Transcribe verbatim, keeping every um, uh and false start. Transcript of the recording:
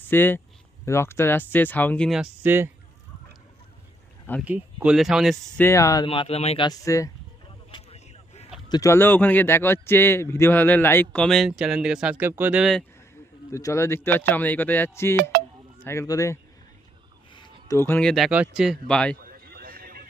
আসছে, রকস্টার আসছে, সাউন্ড কিনে আসছে, আর কি করলে সাউন্ড এসছে, আর মাত্রা মাইক আসছে। তো চলো ওখানে গিয়ে দেখা হচ্ছে। ভিডিও ভালো লাগলে লাইক, কমেন্ট, চ্যানেলটাকে সাবস্ক্রাইব করে দেবে। তো চলো দেখতে পাচ্ছ আমরা এই কথা যাচ্ছি সাইকেল করে। তো ওখানে গিয়ে দেখা হচ্ছে, বাই।